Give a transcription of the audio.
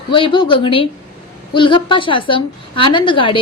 वैभव Gangane, उलगप्पा शासम, आनंद गाडे.